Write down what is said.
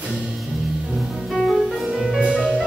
(no speech)